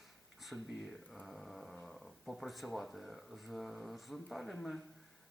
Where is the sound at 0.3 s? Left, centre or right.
Centre.